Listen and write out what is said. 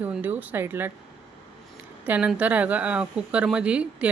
ठेवून देऊ साईडला. त्यानंतर कुकरमध्ये तेल.